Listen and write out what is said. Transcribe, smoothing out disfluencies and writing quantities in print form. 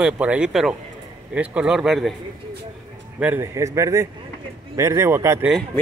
De por ahí, pero es color verde. Verde, es verde, verde aguacate, ¿eh?